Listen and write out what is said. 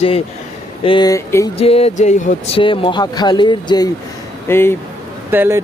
যে এই যে যেই হচ্ছে মহাখালীর যেই এই তেলের।